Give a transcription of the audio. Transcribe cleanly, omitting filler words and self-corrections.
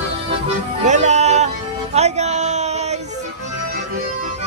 Bella! Hi guys!